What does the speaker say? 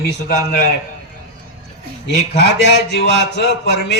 मी सुद्धा आंधळा आहे. एखाद्या जीवाचं.